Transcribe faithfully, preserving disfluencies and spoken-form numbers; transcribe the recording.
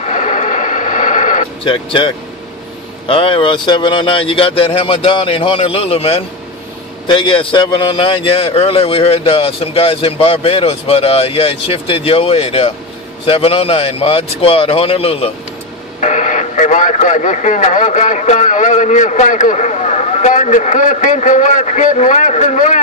Check, check. All right, well, seven oh nine, you got that hammer down in Honolulu, man. Take it, seven oh nine, yeah, earlier we heard uh, some guys in Barbados, but uh, yeah, it shifted your way there. seven oh nine, Mod Squad, Honolulu. Hey, Mod Squad, you seen the whole gosh darn eleven-year cycle starting to slip into where it's getting less and less.